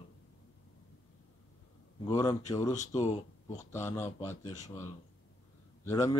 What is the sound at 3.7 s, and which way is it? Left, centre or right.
Speech, centre.